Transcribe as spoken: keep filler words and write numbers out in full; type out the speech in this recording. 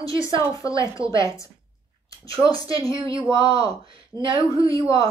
Yourself a little bit. Trust in who you are. Know who you are.